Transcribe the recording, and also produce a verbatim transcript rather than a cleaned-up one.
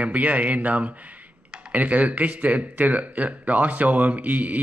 But yeah, and um, and I guess the, the, the also um E.